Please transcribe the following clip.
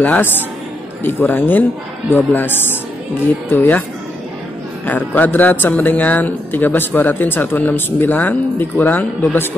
Dikurangin 12 gitu ya. R kuadrat sama dengan 13 kuadratin 169 dikurang 12.